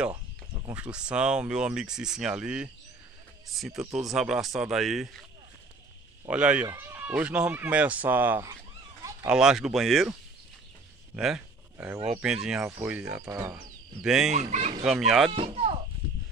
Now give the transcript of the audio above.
Ó, a construção, meu amigo Cicinho ali. Sinta todos abraçados aí. Olha aí, ó. Hoje nós vamos começar a laje do banheiro, né? O alpendinho já tá bem encaminhado.